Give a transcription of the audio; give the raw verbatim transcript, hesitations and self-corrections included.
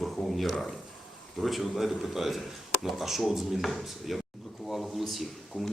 Верховній Раді. До речі, ви знаєте, питається, ну а що от змінилося? Я Бракувало голосів.